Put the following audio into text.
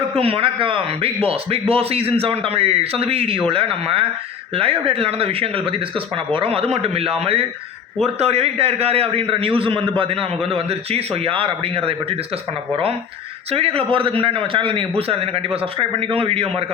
அனைவருக்கும் வணக்கம். Bigg Boss season 7 Tamil. So அந்த வீடியோவில் நம்ம லைவ் அப்டேட்டில் நடந்த விஷயங்கள் பற்றி டிஸ்கஸ் பண்ண போகிறோம். அது மட்டும் இல்லாமல் ஒருத்தர் எவிக்ட் ஆயிருக்காரு அப்படின்ற நியூஸும் வந்து பார்த்தீங்கன்னா நமக்கு வந்து வந்துருச்சு. ஸோ யார் அப்படிங்கிறதை பற்றி டிஸ்கஸ் பண்ண போகிறோம். ஸோ வீடியோக்குள்ள போகிறதுக்கு முன்னாடி நம்ம சேனல் நீங்கள் புதுசாக இருந்தீங்கன்னா கண்டிப்பாக சப்ஸ்கிரைப் பண்ணிக்கோங்க. வீடியோ மறக்காம.